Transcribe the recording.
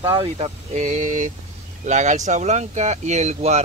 Hábitat, la garza blanca y el